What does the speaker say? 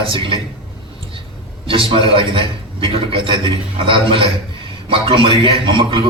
ಸಿಗಲಿ. Just marriage ಆಗಿದೆ, ಬಿಗ್ಗುಡು ಕಾಯ್ತಾ ಇದ್ದೀವಿ. ಅದಾದಮೇಲೆ ಮಕ್ಕಳು ಮರಿಗೆ ಮೊಮ್ಮಕ್ಕಳಿಗೂ.